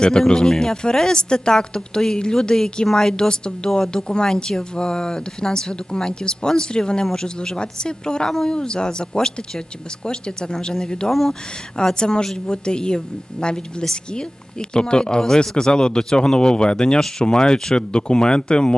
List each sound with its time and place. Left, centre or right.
0.0 s speech: centre
11.1 s speech: centre
11.9 s speech: centre